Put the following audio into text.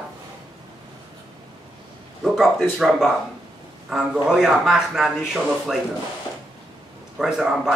Look up this Ramban on V'hoya Machna Nishon Lefleina. Where's the Ramban?